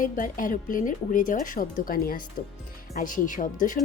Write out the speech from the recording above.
একবার এরোপ্লেনের উড়ে যাওয়ার শব্দ কানে আসতো, আর সেই শব্দ।